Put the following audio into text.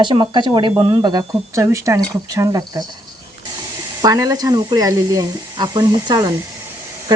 असे मक्काचे वडे बनवून बघा, खूप चविष्ट आणि खूप छान लागतात. पाण्याला छान उकळी आलेली आहे. आपण ही चाळण.